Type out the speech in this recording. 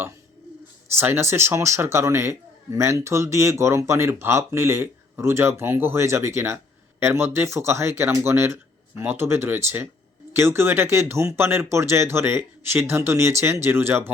সাইনাসের সমস্যার কারণে মেন্থল দিয়ে গরম পানির ভাপ নিলে রোজা ভঙ্গ হয়ে যাবে কিনা, এর মধ্যে ফুকাহায়ে কেরামগণের মতভেদ রয়েছে। কেউ কেউ এটাকে ধূমপানের পর্যায়ে ধরে সিদ্ধান্ত নিয়েছেন যে রোজা।